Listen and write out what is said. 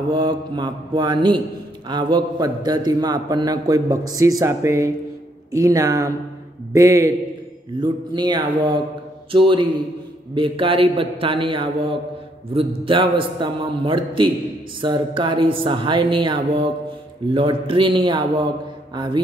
આવક માપવાની આવક પદ્ધતિમાં આપણને કોઈ બક્ષિસ આપે, ઇનામ, ભેટ, લૂંટની આવક, ચોરી, બેકારી ભથ્થાની આવક, વૃદ્ધાવસ્થામાં મળતી સરકારી સહાયની આવક, લોટરીની આવક, આવી.